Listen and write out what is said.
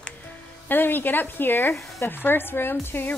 And then we get up here, the first room to your